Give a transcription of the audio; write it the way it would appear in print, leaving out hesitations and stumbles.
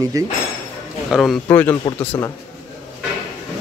নিজেই, কারণ প্রয়োজন পড়তেছে না।